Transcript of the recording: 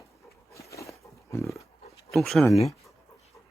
똥 싸놨네?